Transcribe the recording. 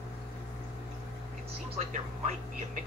It seems like there might be a mix.